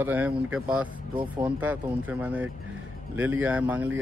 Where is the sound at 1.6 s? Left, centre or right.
Centre.